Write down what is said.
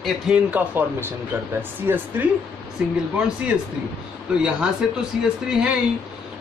Ethane का formation करता है, CH3 single bond CH3। तो यहाँ से तो CH3 है ही।